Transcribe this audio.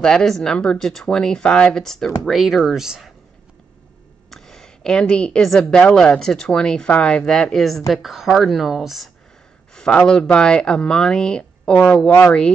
That is numbered to 25. It's the Raiders. Andy Isabella to 25. That is the Cardinals. Followed by Amani Oruwariye.